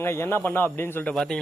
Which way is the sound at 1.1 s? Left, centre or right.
Centre.